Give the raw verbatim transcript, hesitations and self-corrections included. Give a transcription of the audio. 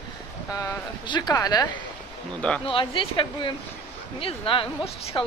э, Ж К, да? Ну да. Ну, а здесь как бы, не знаю, может, психология.